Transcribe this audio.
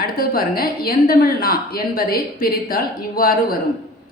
அடுத்தது பாருங்க, எந்தமிழ் நா என்பதை பிரித்தால் இவ்வாறு வரும்.